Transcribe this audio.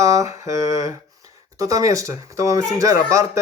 Kto tam jeszcze? Kto ma Messengera? Bartek.